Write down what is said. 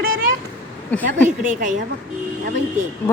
रे ह्या बघ इकडे काय, ह्या बघ, ह्या बघ इथे.